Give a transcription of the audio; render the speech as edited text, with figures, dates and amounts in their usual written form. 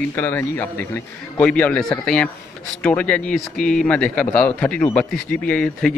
Colour है जी, आप देख लें, कोई भी आप ले सकते हैं। स्टोरेज है जी इसकी, मैं देखकर बता दूँ, 32 32 GB है, 3।